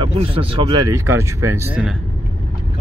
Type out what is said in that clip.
Bunun üstünə çıxa bilərik, qara küpəyin üstünə.